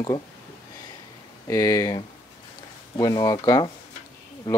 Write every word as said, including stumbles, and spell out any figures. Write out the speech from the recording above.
Eh, bueno, acá.